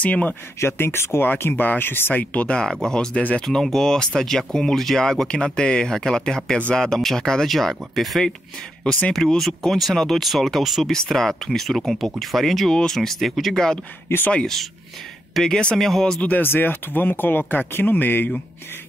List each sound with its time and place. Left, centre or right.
0.0 s speech: left
0.6 s speech: left
2.3 s speech: left
2.8 s speech: centre
3.2 s speech: left
3.4 s speech: centre
7.4 s speech: centre
14.1 s speech: left
14.4 s speech: centre
16.3 s speech: left